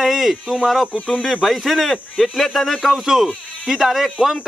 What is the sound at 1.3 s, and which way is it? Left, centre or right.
Speech, centre.